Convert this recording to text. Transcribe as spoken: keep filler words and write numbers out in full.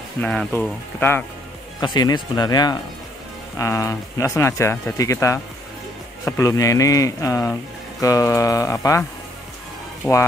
Nah tuh kita kesini sebenarnya uh, nggak sengaja. Jadi kita sebelumnya ini uh, ke apa?